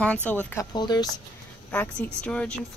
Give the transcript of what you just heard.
Console with cup holders, backseat storage and